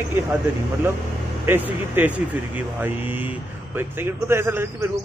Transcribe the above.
की हद नहीं, मतलब ऐसी की तैसी फिर गई भाई। एक सेकंड को तो ऐसा लगा कि मेरे को।